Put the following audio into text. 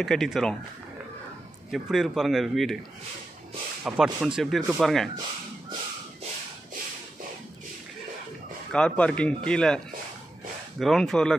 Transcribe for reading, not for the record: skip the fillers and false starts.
கட்டித்தரோம். எப்படி இருப்பாருங்க வீடு, அப்பார்ட்மெண்ட்ஸ் எப்படி இருக்கு பாருங்க. கார் பார்க்கிங் கீழே கிரவுண்ட் ஃப்ளோரில்.